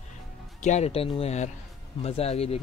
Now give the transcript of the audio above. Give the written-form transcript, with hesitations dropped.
क्या रिटर्न हुआ यार, मज़ा आ गई।